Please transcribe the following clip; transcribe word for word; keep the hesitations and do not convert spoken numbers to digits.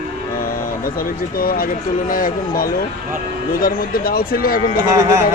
আহ, বেচা বিক্রি তো আগের তুলনায় এখন ভালো। রোজার মধ্যে ডাল ছিল, এখন বেচা বিক্রিটা।